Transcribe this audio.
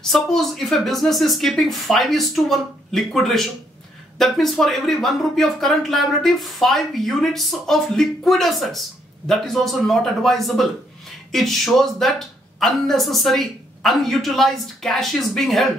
Suppose if a business is keeping 5:1 liquid ratio, that means for every 1 rupee of current liability, 5 units of liquid assets. That is also not advisable. It shows that unnecessary, unutilized cash is being held.